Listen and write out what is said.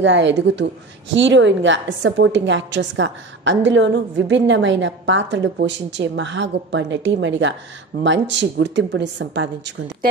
ఎదుగుతూ హీరోయిన్గా, సపోర్టింగ్ యాక్ట్రెస్గా, అందులోనూ విభిన్నమైన పాత్రలు పోషించే మహా గొప్ప నటీమణిగా మంచి గుర్తింపుని సంపాదించుకుంది.